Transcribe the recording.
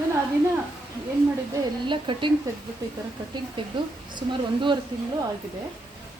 ನಾನು ಆ ದಿನ ಏನು ಮಾಡಿದ್ದೆ, ಎಲ್ಲ ಕಟಿಂಗ್ ತೆಗೆದ್ಬಿಟ್ಟು, ಈ ಥರ ಕಟಿಂಗ್ ತೆಗೆದು ಸುಮಾರು 1.5 ತಿಂಗಳು ಆಗಿದೆ.